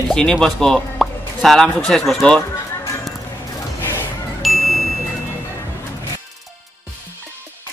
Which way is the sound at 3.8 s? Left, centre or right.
Left.